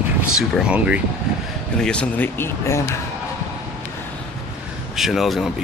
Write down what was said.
Super hungry. Gonna get something to eat and Chanel's gonna be